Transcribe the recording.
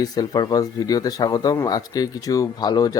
Sell purpose ভিডিওতে স্বাগতম। আজকে কিছু ভালো।